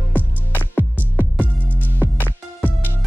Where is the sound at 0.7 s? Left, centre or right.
Left.